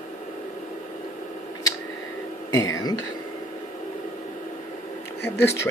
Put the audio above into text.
And I have this tray.